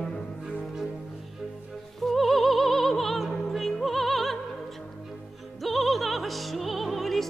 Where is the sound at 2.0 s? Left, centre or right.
Centre.